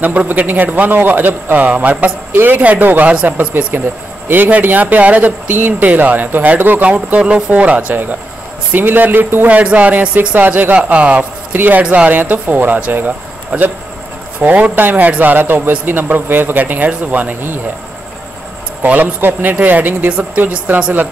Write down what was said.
Number of getting head 1 होगा। जब हमारे पास एक हेड होगा हर सैंपल स्पेस के अंदर, एक हेड यहाँ पे आ रहा है, जब 3 टेल आ रहे हैं तो हेड को काउंट कर लो, 4 आ जाएगा। सिमिलरली 2 हेड्स आ रहे हैं 6 आ जाएगा, 3 हेड्स आ रहे हैं तो 4 आ जाएगा। और जब 4 टाइम हेड्स आ रहा है तो obviously number of way of getting heads 1 ही है। कॉलम्स को अपने हेडिंग दे सकते हो जिस तरह से लगता।